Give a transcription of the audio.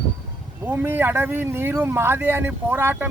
భూమి, అడవి, నీరు మాదే అని పోరాటం.